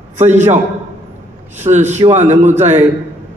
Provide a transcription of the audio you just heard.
分校，是希望能够在。